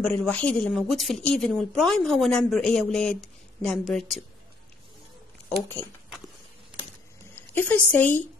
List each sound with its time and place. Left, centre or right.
0.0 s a woman's voice: centre
5.8 s a sound: centre
7.3 s speech: centre